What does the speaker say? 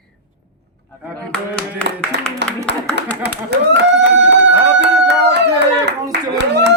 Happy birthday to you. Happy birthday, Constable.